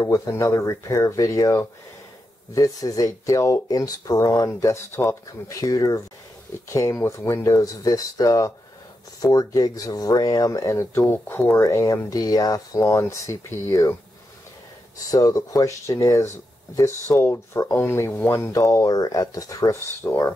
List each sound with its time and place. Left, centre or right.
0.0 s speech: left
3.6 s speech: left
4.5 s speech: left
10.7 s speech: left
11.6 s speech: left
12.1 s speech: left
12.7 s speech: left
15.0 s speech: left
20.0 s speech: left